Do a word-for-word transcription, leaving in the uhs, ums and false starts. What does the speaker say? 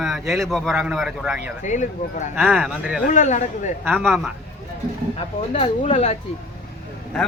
ஜெயிலுக்கு போக போகிறாங்கன்னு வர சொல்கிறாங்க அதை. செயலுக்கு போக போறாங்க. ஆ, மந்திரி. ஊழல் நடக்குது. ஆமாம் ஆமாம். அப்போ வந்து அது ஊழல் ஆட்சி.